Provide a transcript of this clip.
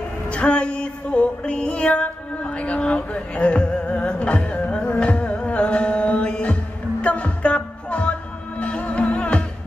ชัยสุริยะ ไปกับเขาด้วยไง เอ่ยกำกับพล